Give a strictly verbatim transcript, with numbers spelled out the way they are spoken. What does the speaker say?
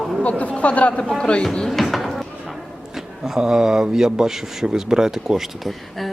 Bo to w kwadraty pokroili. А я бачив, що ви збираєте кошти, так?